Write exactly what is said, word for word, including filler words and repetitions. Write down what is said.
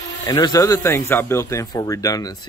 And there's other things I built in for redundancy.